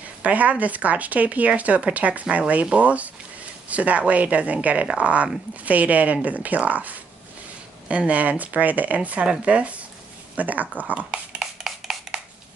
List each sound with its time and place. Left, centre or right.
0.2 s speech: right
8.1 s speech: right
11.0 s dog: centre
11.6 s a sound: centre